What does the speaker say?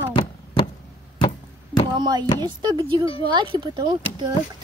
Мама, есть так держать, и потом так.